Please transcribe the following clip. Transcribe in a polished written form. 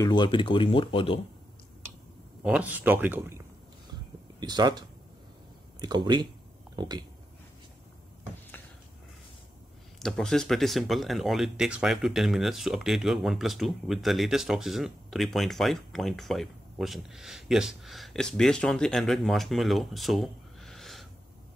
TWRP recovery mode or stock recovery. Restart recovery. Okay. The process is pretty simple and all it takes 5 to 10 minutes to update your OnePlus 2 with the latest Oxygen 3.5.5 version. Yes, it's based on the Android Marshmallow, so